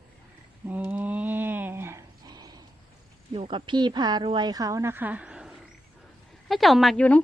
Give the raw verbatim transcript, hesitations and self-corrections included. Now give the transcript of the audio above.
นี่ อยู่กับพี่พารวยเขานะคะ ถ้าเจ้ามักอยู่น้ำ